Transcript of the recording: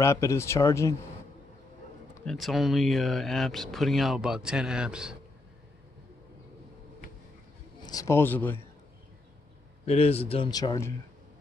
Rapidus charging. It's only amps, putting out about 10 amps. Supposedly. It is a dumb charger.